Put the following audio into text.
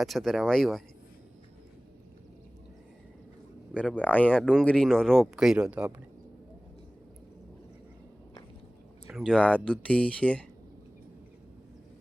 આછતરા વાવ્યા છે, બરાબર. અહીંયા ડુંગળીનો રોપ કર્યો હતો આપણે. જો આ દૂધી છે.